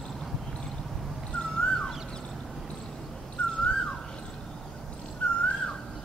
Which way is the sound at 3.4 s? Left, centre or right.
Left.